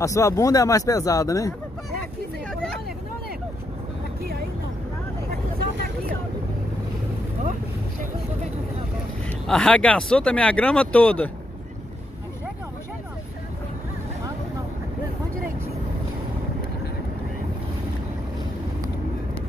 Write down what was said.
A sua bunda é a mais pesada, né? É aqui, nego. Não, nego, não, nego. Aqui, aí não. Aqui, solta aqui, ó. Ó, chegou, tô pegando. Arregaçou também a grama toda. Chegamos, chegamos. Não, não. Direitinho.